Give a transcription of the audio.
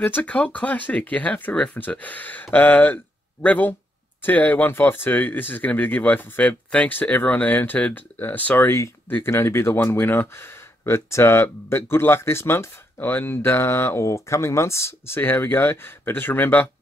It's a cult classic. You have to reference it. Revell TA152. This is going to be the giveaway for Feb. Thanks to everyone that entered. Sorry, there can only be the one winner. But good luck this month and or coming months. See how we go. But just remember,